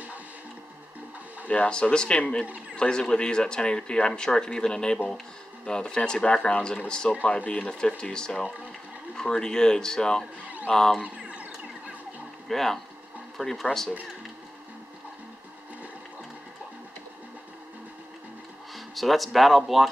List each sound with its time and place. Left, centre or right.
1.5 s speech: centre
11.0 s a sound: right
12.4 s speech: centre
18.9 s speech: centre